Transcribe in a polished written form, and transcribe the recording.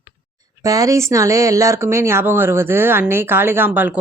பாரிஸ்னாலே எல்லாருக்குமே ஞாபகம் வருவது அன்னை காளிகாம்பாள்.